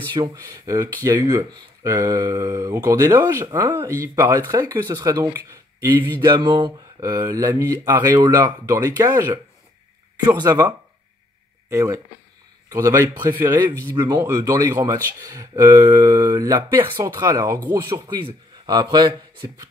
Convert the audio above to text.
Qui a eu au camp des loges, hein, il paraîtrait que ce serait donc évidemment l'ami Areola dans les cages, Kurzawa, et ouais, Kurzawa est préféré visiblement dans les grands matchs. La paire centrale, alors grosse surprise, après c'est